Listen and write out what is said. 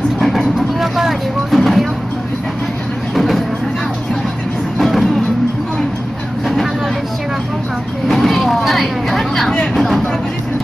今から離合するよ。あの列車が今回。